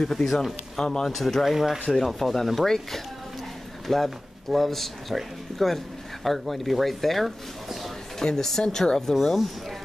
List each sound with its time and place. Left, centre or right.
0.1 s speech: centre
0.7 s speech: centre
1.4 s speech: centre
1.9 s speech: centre